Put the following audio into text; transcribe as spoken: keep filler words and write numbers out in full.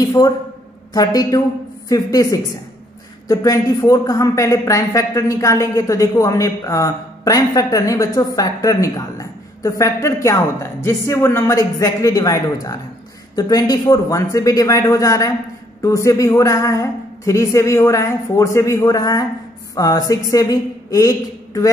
Four, thirty two, fifty six है। तो twenty four का हम पहले प्राइम फैक्टर निकालेंगे। तो देखो हमने प्राइम फैक्टर नहीं बच्चों, फैक्टर निकालना है। तो फैक्टर क्या होता है? जिससे वो number exactly divide हो जा रहा है। तो twenty four one से भी डिवाइड हो जा रहा है, टू से भी हो रहा है, थ्री से भी हो रहा है, फोर से भी हो रहा है, सिक्स से भी, एट, ट्वेल्व।